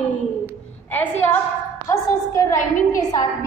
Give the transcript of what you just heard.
ऐसे आप हंस हंस कर राइमिंग के साथ।